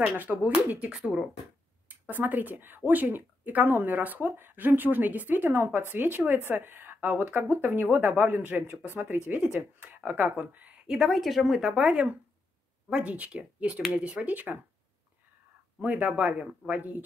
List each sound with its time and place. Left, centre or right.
0.0 s a woman's voice: right
9.3 s a woman's voice: right
9.9 s a woman's voice: right
10.9 s speech: centre
11.8 s a woman's voice: right
14.3 s a woman's voice: right
15.8 s a woman's voice: right